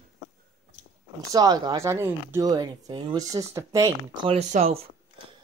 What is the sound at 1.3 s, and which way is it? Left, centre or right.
Speech, centre.